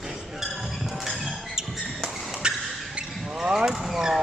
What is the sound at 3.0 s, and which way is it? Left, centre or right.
Vehicle, right.